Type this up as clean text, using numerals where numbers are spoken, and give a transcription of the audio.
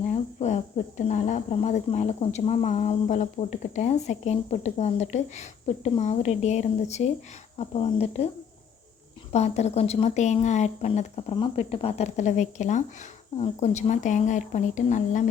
புட்டுனால அப்புறமா அதுக்கு மேலே கொஞ்சமாக மாம்பழம் போட்டுக்கிட்டேன். செகண்ட் புட்டுக்கு வந்துட்டு புட்டு மாவு ரெடியாக இருந்துச்சு. அப்போ வந்துட்டு பாத்திரம் கொஞ்சமாக தேங்காய் ஆட் பண்ணதுக்கப்புறமா புட்டு பாத்திரத்தில் வைக்கலாம். கொஞ்சமாக தேங்காய் ஆட் பண்ணிவிட்டு நல்லா.